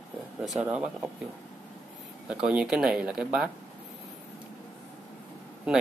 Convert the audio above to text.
Rồi sau đó bắt ốc vô. Là coi như cái này là cái bát. Cái này.